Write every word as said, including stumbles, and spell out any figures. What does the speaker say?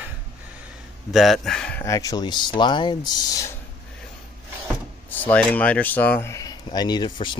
That actually slides. Sliding miter saw. I need it for small.